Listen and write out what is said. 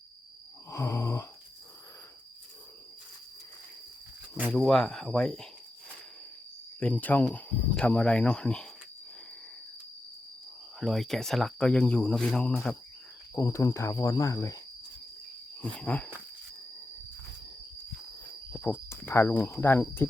อ๋อ ไม่รู้ว่าเอาไว้ เป็นช่องทำอะไรเนาะนี่ รอยแกะสลักก็ยังอยู่เนาะพี่น้องนะครับ คงทนถาวรมากเลย นี่นะ เดี๋ยวผมพาลงด้านทิศ